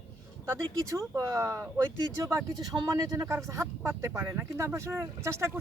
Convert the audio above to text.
তাদের কিছু ঐতিহ্য বা কিছু সম্মানের জন্য কারো কাছে হাত পাততে পারে না, কিন্তু আমরা আসলে চেষ্টা করছি।